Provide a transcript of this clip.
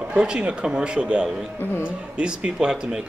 Approaching a commercial gallery, these people have to make